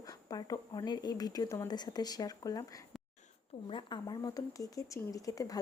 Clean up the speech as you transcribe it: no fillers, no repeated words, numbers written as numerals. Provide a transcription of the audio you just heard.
Part ওয়ানের এই video তোমাদের সাথে শেয়ার করলাম। তোমরা আমার মতন কে কে চিংড়ি খেতে ভালো।